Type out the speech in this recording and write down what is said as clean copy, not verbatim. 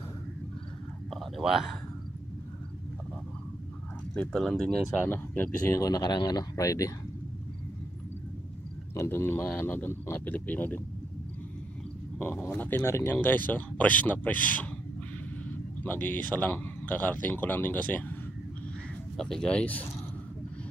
Oh, di ba? Oh, dito lang din yan sa ano, pinagpisingan ko nakarang ano, Friday. Nandun yung mga ano doon, mga Pilipino din. Oh, malaki na rin yan guys, oh. Fresh na fresh. Nag-iisa lang, kakarating ko lang din kasi. Okay guys.